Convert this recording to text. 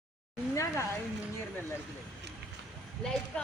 ഞാൻ മുങ്ങിയിരുന്ന എല്ലാവർക്കും. ലൈക്ക്.